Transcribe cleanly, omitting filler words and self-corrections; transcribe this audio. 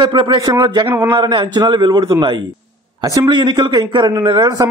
ప్రిపరేషన్లో జగన్ ఉన్నారనే అంచనాలు వెలువడుతున్నాయి. అసెంబ్లీ ఎన్నికలకు ఇంకా 2 నెలల.